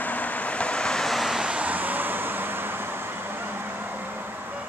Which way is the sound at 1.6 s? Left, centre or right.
Right.